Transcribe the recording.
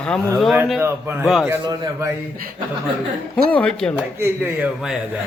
હામું જો ને. પણ બસ. હકેલો ને ભાઈ તમારું. હું હકેલો? હકેલ્યો એ માયા.